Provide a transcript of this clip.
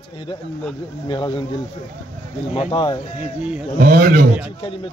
اهداء المهرجان ديال المطار. الو. كلمة.